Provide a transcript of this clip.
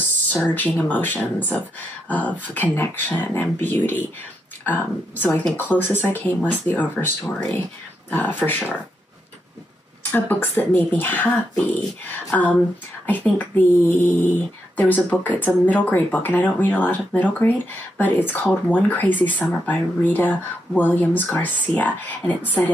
Surging emotions of connection and beauty. So I think closest I came was The Overstory, for sure. Books that made me happy. I think there was a book, it's a middle grade book, and I don't read a lot of middle grade, but it's called One Crazy Summer by Rita Williams Garcia, and it's set